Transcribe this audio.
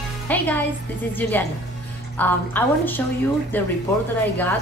Hey guys, this is Yulianna. I want to show you the report that I got.